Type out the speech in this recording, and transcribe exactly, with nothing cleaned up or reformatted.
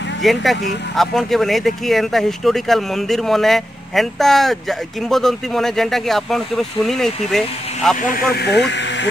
ଯେନ୍ଟା କି ଆପଣ କେବେ ନେଇ ଦେଖି ଏନ୍ତା ହିଷ୍ଟୋରିକାଲ ମନ୍ଦିର ମନେ, ହେନ୍ତା କିମ୍ବଦନ୍ତୀ ମନେ, ଯେନ୍ଟା କି ଆପଣ କେବେ ଶୁନି ନେଇଥିବେ। ଆପଣଙ୍କର ବହୁତ।